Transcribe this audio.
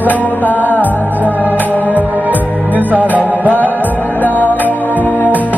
Dẫu ta nhau nhưng sao lòng vẫn đau.